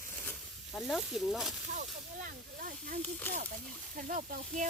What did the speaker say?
มันเลิกกินเนาะ เข้ากับพลัง130 ชอบอันนี้คันเว้าเป่าเคี้ยว